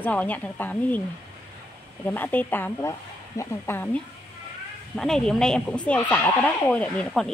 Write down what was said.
Giò nhạn tháng 8 như hình. Cái mã T8 các bác, nhạn tháng 8 nhé. Mã này thì hôm nay em cũng sale xả các bác thôi, tại vì nó còn.